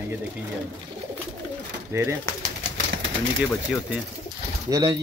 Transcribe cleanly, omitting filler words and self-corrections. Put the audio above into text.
ये देखें, ये दे रहे हैं, चुन्नी के बच्चे होते हैं। ये लें जी।